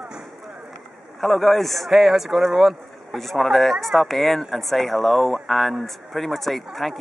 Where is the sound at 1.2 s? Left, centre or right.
Centre.